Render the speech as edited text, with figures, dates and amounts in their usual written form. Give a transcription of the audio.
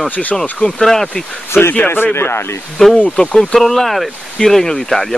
Si sono scontrati per chi avrebbe reali dovuto controllare il Regno d'Italia.